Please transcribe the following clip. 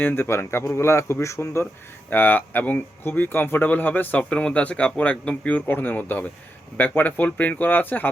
নিতে পারেন। কাপড়গুলো খুবই সুন্দর এবং খুবই কমফোর্টেবল হবে, সফটের মধ্যে আছে কাপড়, একদম পিওর কটনের মধ্যে হবে। ব্যাকপার্টে ফুল প্রিন্ট করা আছে।